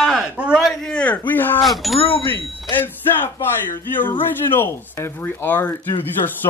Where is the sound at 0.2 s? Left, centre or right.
Centre.